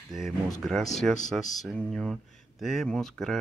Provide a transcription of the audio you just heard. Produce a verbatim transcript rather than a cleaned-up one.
Demos gracias al Señor, demos gracias.